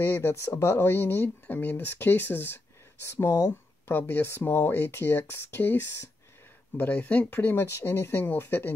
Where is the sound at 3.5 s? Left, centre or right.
Left.